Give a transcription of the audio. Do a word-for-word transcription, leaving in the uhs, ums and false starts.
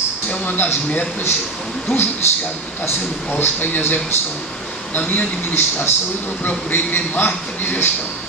É uma das metas do judiciário que está sendo posta em execução. Na minha administração, eu não procurei ter marca de gestão.